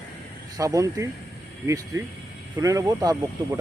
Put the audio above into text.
শ্রাবন্তী মিস্ত্রি। শুনে নেব তার বক্তব্যটা।